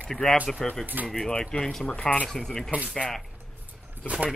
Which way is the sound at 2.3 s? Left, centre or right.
Centre.